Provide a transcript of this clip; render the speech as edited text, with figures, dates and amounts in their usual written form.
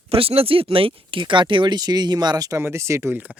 प्रश्नच येत नाही की काठेवाडी शेळी ही महाराष्ट्रामध्ये सेट होईल का.